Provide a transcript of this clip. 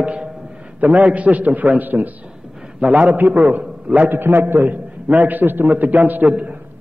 The Merrick system, for instance. Now, a lot of people like to connect the Merrick system with the Gonstead.